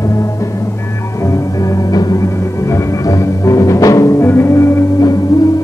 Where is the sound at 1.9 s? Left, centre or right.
Left.